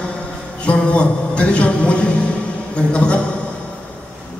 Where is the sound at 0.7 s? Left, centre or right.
Left.